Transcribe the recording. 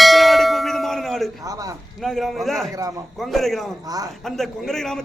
நாடுக்கு விதமான நாடு. ஆமா. என்ன கிராமம் இது? கிராமம். கொங்கரை கிராமம். அந்த கொங்கரை கிராம.